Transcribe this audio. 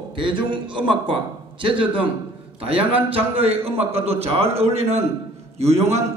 대중음악과 재즈 등 다양한 장르의 음악과도 잘 어울리는 유용한